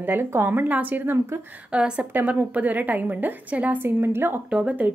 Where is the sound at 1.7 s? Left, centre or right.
Right.